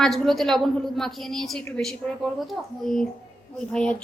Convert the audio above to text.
মাছগুলোতে লবণ হলুদ মাখিয়ে নিয়েছি, একটু বেশি করে করবো তো ওই ভাইয়ার।